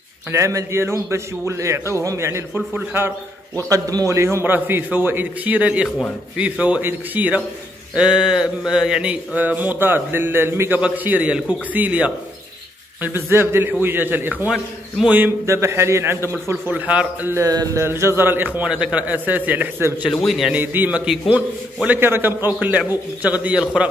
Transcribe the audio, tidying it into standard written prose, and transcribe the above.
العمل ديالهم باش يعطيوهم يعني الفلفل الحار ويقدموه لهم. راه فيه فوائد كثيرة الاخوان، فيه فوائد كثيرة، يعني مضاد للميغا بكتيريا، الكوكسيليا، بزاف ديال الحويجات الاخوان. المهم دابا حاليا عندهم الفلفل الحار، الجزر الاخوان هذاك راه أساسي على حساب التلوين، يعني ديما كيكون، ولكن راه كنبقاو كنلعبوا بالتغذية الأخرى.